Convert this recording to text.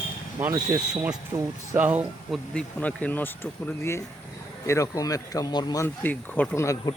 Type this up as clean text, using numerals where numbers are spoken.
মানুষের সমস্ত উৎসাহ উদ্দীপনাকে নষ্ট করে দিয়ে এরকম একটা মর্মান্তিক ঘটনা ঘটে।